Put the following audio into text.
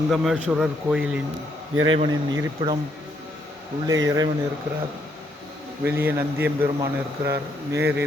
சங்கமேஸ்வரர் கோயிலின் இறைவனின் இருப்பிடம். உள்ளே இறைவன் இருக்கிறார், வெளியே நந்தியம்பெருமான் இருக்கிறார். நேர்.